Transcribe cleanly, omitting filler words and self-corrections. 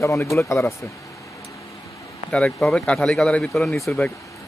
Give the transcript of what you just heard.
অনেকগুলো কালার আছে। এটার একটা হবে কাঠালি কালারের ভিতরে, নিচের ব্যাক।